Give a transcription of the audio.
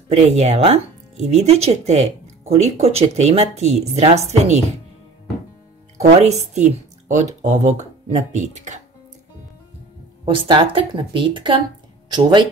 Pre jela i vidjet ćete koliko ćete imati zdravstvenih koristi od ovog napitka. Ostatak napitka čuvajte.